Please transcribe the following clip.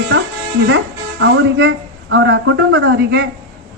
ಇದೆ. ಅವರಿಗೆ, ಅವರ ಕುಟುಂಬದವರಿಗೆ.